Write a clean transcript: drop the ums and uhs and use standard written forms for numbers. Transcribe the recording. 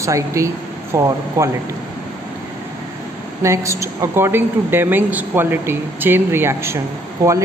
Society for Quality. Next, according to Deming's quality chain reaction, quality